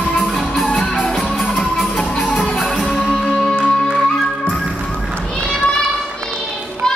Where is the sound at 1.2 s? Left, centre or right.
Centre.